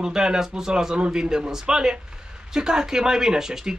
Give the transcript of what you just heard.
De-aia ne-a spus ăla să nu-l vindem în Spania. Zic, hai că e mai bine așa, știi?